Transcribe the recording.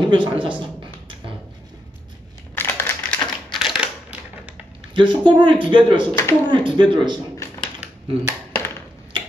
음료수 안 샀어. 이게 초코롤이 두 개 들어있어. 초코롤이 두 개 들어있어.